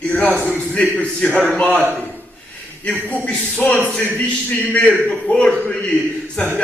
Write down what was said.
І разом зникнуть всі гармати, і вкупі з сонцем вічний мир до кожної загляне.